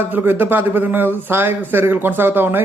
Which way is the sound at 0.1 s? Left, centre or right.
Right.